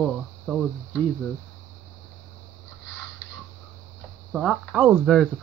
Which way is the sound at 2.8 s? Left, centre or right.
Left.